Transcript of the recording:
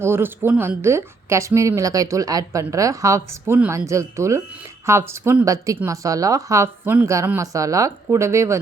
ஒரு ஸ்பூன் வந்து காஷ்மீரி மிளகாய் தூள் ஆட் பண்ணுறேன். ஹாஃப் ஸ்பூன் மஞ்சள் தூள், half spoon பத்திக் masala, half spoon garam masala, கூடவே.